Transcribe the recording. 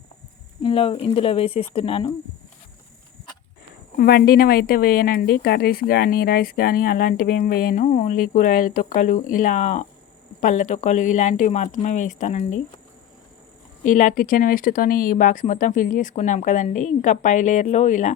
ఇందులో వేసేస్తున్నాను. వండినవైతే వేయనండి, కర్రీస్ కానీ రైస్ కానీ అలాంటివి ఏం వేయను. ఓన్లీ కూరగాయల తొక్కలు, ఇలా పళ్ళ తొక్కలు ఇలాంటివి మాత్రమే వేస్తానండి. ఇలా కిచెన్ వేస్ట్తోని ఈ బాక్స్ మొత్తం ఫిల్ చేసుకున్నాం కదండి. ఇంకా పై లేయర్లో ఇలా.